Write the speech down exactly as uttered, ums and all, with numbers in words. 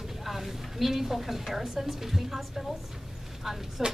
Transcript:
Um, meaningful comparisons between hospitals. Um, So.